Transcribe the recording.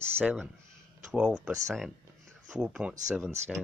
7, 12%, 4.7 stands.